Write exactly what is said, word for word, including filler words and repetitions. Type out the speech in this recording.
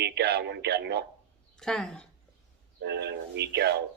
มีเก้าเหมือนกันเนาะ ค่ะ เออมีเก้า